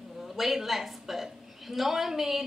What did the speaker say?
Way less, but knowing me,